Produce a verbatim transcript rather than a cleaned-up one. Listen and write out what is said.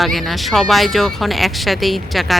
লাগে না। সবাই যখন একসাথে ঈদটা।